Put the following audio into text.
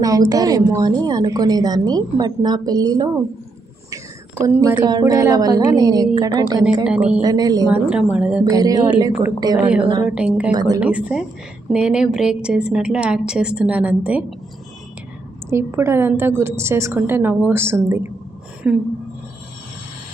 నవ్వుతారేమో అని అనుకునేదాన్ని. బట్ నా పెళ్ళిలో కొన్ని మరి ఇప్పుడు ఎలా కారణాల వల్ల నేను పగిలింది ఎక్కడ కోకోనట్ అని కొట్టనే లేదు. మాత్రం అడగకండి. వేరే వాళ్ళే ఇప్పుడు కూడా కొట్టేవాళ్ళు ఎవరో టెంకాయ బదులు. కొట్టిస్తే నేనే బ్రేక్ చేసినట్లు యాక్ట్ చేస్తున్నాను అంతే. ఇప్పుడు అదంతా గుర్తు చేసుకుంటే నవ్వు వస్తుంది.